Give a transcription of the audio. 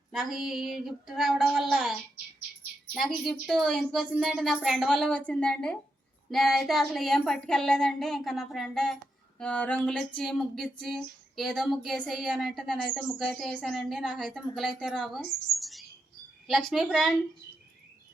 నాకు ఈ గిఫ్ట్ రావడం వల్ల, నాకు ఈ గిఫ్ట్ ఎందుకు వచ్చిందంటే నా ఫ్రెండ్ వల్ల వచ్చిందండి. నేనైతే అసలు ఏం పట్టుకెళ్ళలేదండి. ఇంకా నా ఫ్రెండే రంగులు ఇచ్చి ముగ్గిచ్చి ఏదో ముగ్గు వేసేయి అని అంటే నేనైతే ముగ్గు అయితే వేసానండి. నాకైతే ముగ్గులు అయితే రావు. లక్ష్మీ ఫ్రెండ్.